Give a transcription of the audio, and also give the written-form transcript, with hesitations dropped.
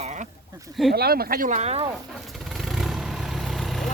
เราเหมือนใครอยู่แล้ว